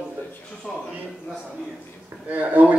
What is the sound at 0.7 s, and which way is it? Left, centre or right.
Speech, centre.